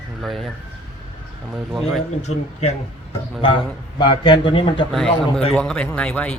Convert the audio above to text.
เลยยัง เอามือล้วงด้วย มันชนแกน มือล้วง บ่าแกนตัวนี้มันจะเป็น ไม่เอา ร่องลงไป มือล้วงเข้าไปข้างในว่าไอ้